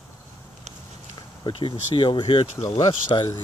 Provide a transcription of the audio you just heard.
But you can see over here to the left side of the